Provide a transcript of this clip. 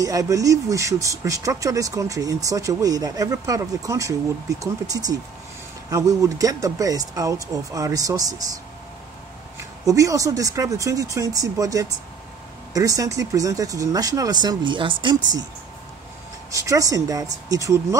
I believe we should restructure this country in such a way that every part of the country would be competitive and we would get the best out of our resources. Obi also described the 2020 budget recently presented to the National Assembly as empty, stressing that it would not.